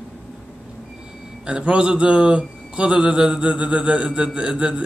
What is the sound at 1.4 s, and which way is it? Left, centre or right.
Speech, right.